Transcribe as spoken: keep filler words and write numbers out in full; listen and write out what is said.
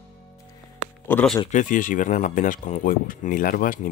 Otras especies hibernan apenas con huevos, ni larvas ni.